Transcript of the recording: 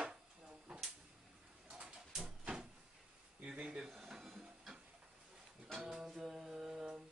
No. You think that The.